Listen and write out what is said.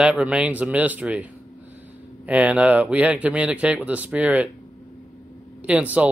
That remains a mystery. And we hadn't communicated with the spirit in so